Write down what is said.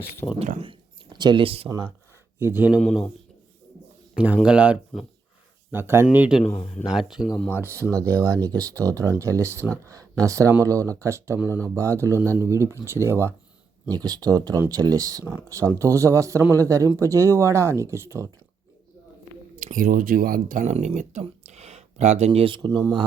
స్తోత్రం చెల్లిస్తున్నా. ఈ దినమును నా అంగలార్పును, నా కన్నీటిను నాట్యంగా మారుస్తున్న దేవానికి స్తోత్రం చెల్లిస్తున్నా. నా శ్రమలో, నా కష్టంలో, నా బాధలో నన్ను విడిపించు దేవా, నీకు స్తోత్రం చెల్లిస్తున్నాను. సంతోష వస్త్రములు ధరింపజేయువాడా, నీకు స్తోత్రం. ఈరోజు ఈ వాగ్దానం నిమిత్తం ప్రార్థన చేసుకుందాం.